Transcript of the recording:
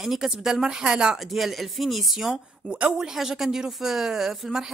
يعني كتبدا المرحلة ديال ال finition، وأول حاجة كنديروا في المرحلة.